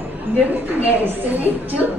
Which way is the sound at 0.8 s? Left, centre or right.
Right.